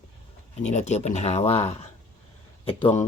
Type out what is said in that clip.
อันนี้เราเจอปัญหาว่า ไอ้ตรง